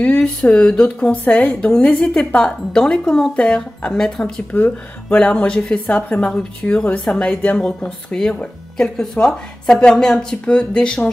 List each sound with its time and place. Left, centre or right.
0.0 s a sound: left
0.4 s speech: centre
0.8 s a woman's voice: left
4.5 s speech: left